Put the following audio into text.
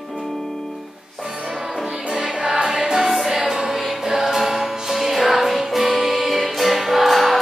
Sunt clipe care nu se uită și amintiri ce